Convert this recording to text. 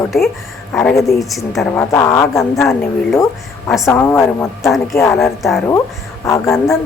అరగదీసిన తర్వాత ఆ గంధాన్ని వీళ్ళు ఆ స్వామివారి మొత్తానికి అలరుతారు. ఆ గంధం.